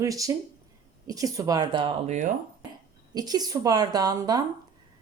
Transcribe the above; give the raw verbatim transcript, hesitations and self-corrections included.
için iki su bardağı alıyor. iki su bardağından.